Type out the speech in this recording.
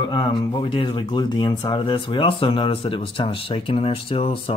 What we did is we glued the inside of this. We also noticed that it was kind of shaking in there still, so